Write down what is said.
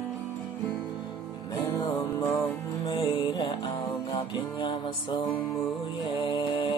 မင်းလိုမုံမေးတဲ့အောင်ငါပညာမဆုံးဘူးရဲ့။